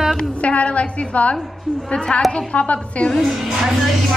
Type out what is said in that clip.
Say hi to Lexi's vlog. The tags will pop up soon.